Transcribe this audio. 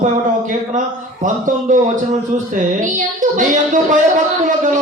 31వ కీర్తన 19వ వచనం చూస్తే, నీ యందు నీ యందు భయభక్తులు గల.